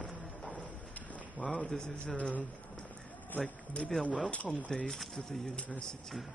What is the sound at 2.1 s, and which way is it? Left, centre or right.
Speech, left.